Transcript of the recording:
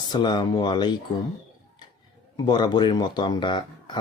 আসসালামু আলাইকুম। বরাবরের মতো আমরা।